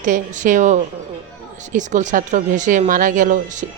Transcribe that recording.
সেও স্কুল ছাত্র ভেসে মারা গেল।